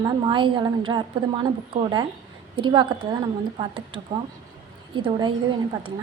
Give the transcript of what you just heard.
நம்ம மாயஜாலம் என்ற அற்புதமான புக்கோட விரிவாக்கத்தை தான் நம்ம வந்து பார்த்துக்கிட்டு இருக்கோம். இதோட இது என்னென்னு பார்த்தீங்கன்னா,